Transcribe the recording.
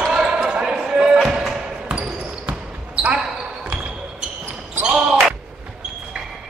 Tak!